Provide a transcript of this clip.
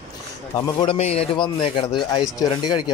നമ്മളിപ്പോൾ ഇവിടെ മെയിനായിട്ട് വന്നേക്കണത് ഐസ് ചുരണ്ടി കഴിക്കാൻ.